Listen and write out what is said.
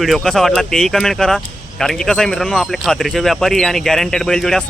Video कसा वाटला तेही कमेंट करा, कारण की कसं आहे मित्रांनो, आपले खात्रीचे व्यापारी आणि गॅरंटेड बैलजोडी असतात.